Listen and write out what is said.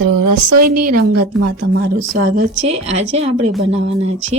રસોઈની રંગતમાં તમારું સ્વાગત છે. આજે આપણે બનાવવાના છીએ.